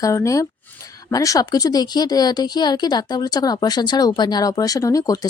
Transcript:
কারণে মানে সব কিছু দেখিয়ে দেখিয়ে আর কি ডাক্তার বলেছে এখন অপারেশন ছাড়া উপায় নেই, আর অপারেশন উনি করতে।